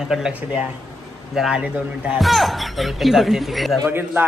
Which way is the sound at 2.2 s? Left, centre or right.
Centre.